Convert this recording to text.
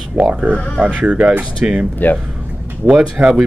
Walker onto your guys' team. Yep. What have we